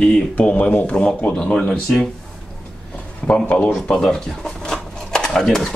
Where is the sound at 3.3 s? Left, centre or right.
Left.